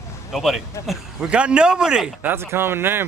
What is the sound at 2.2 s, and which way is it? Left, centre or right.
Speech, right.